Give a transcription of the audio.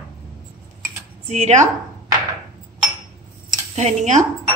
ज़ीरा, धनिया।